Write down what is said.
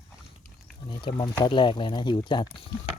อันนี้จะมอมซัดแรกเลยนะ หิวจัด